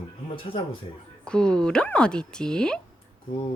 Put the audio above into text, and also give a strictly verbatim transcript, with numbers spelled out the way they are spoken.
한번 찾아보세요. 구름 어디 있지? 구.